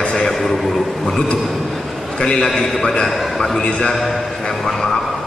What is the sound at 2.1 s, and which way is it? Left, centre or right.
Speech, centre.